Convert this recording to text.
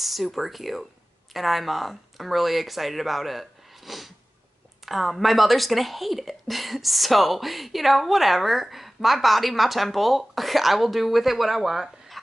Super cute. And I'm really excited about it. My mother's gonna hate it. So, you know, whatever. My body, my temple. I will do with it what I want.